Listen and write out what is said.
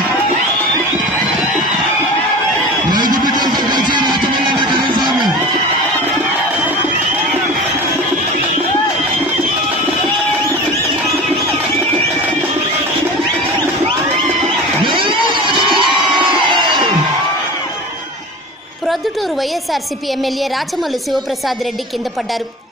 రైతు బిడ్డలతో కలిసి రాచమల్లు కలుస్తాము. ప్రొద్దుటూరు వైఎస్ఆర్సీపీ ఎమ్మెల్యే రాచమల్లు శివప్రసాద్ రెడ్డి కింద పడ్డారు.